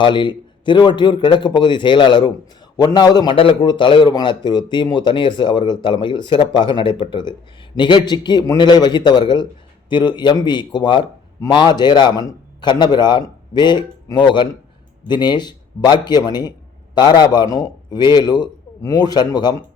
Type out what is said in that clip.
ஹாலில் திருவொற்றியூர் கிழக்கு பகுதி செயலாளரும் 1வது மண்டல குழு தலைவருமான திரு திமு தனியரசு அவர்கள் தலைமையில் சிறப்பாக நடைபெற்றது. நிகழ்ச்சிக்கு முன்னிலை வகித்தவர்கள் திரு MV Kumar, மா ஜெயராமன், கண்ணபிரான், வே மோகன், தினேஷ், பாக்கியமணி, தாராபானு, வேலு, மு சண்முகம்.